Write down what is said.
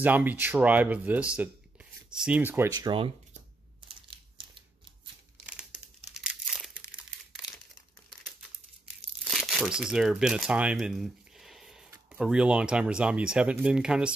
Zombie tribe of this that seems quite strong. Of course, has there been a time in a real long time where zombies haven't been kind of